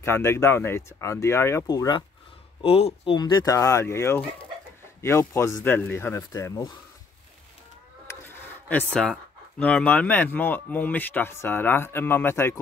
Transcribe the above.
Għandek dawn ngħid għandi arja pura u umdità għalja jew post delli ħa niftehmu. Issa, normalment mhumiex ta' ħsara, imma meta jkun.